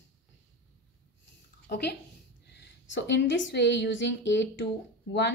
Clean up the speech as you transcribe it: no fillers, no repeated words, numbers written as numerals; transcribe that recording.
Okay, so in this way, using 8 to 1.